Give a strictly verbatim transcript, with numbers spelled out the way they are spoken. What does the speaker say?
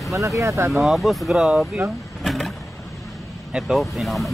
Malaki yata to. Mga boss, grabe. Oh. Ito, pinaka